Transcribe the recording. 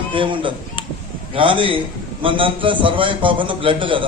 ఏముండదు. కానీ మనంతా సర్వై పాపన బ్లడ్ కదా.